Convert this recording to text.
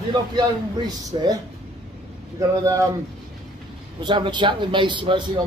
You look behind Reese there. You got was having a chat with Mason about seeing on.